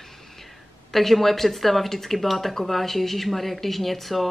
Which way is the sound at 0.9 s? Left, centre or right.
Centre.